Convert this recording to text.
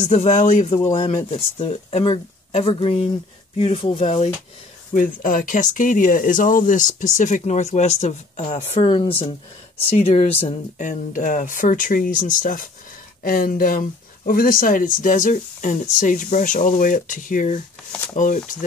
Is the valley of the Willamette. That's the evergreen, beautiful valley. With Cascadia is all this Pacific Northwest of ferns and cedars and fir trees and stuff. And over this side it's desert and it's sagebrush all the way up to here, all the way up to